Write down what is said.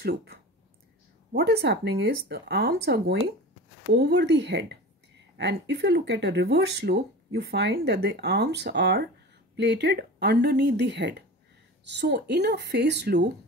Loop. What is happening is the arms are going over the head, and if you look at a reverse loop, you find that the arms are plaited underneath the head. So in a face loop,